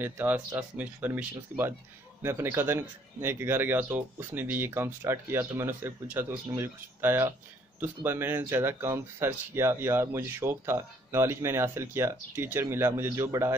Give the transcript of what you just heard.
आस्ता आस्ता मुझे परमिशन। उसके बाद मैं अपने कज़न के घर गया तो उसने भी ये काम स्टार्ट किया, तो मैंने उससे पूछा तो उसने मुझे कुछ बताया। तो उसके बाद मैंने ज़्यादा काम सर्च किया, यार मुझे शौक़ था, नॉलेज मैंने हासिल किया, टीचर मिला मुझे जो बड़ा।